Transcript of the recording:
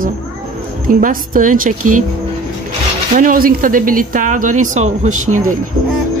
Tem bastante aqui. O animalzinho que tá debilitado, olhem só o rostinho dele.